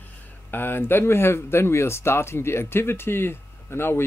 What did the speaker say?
And then we are starting the activity, and now we